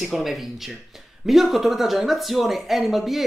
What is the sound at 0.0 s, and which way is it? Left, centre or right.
Speech, centre.